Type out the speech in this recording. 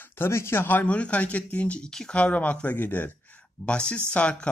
Tabii ki harmonik hareket deyince iki kavram akla gelir. Basit sarkar.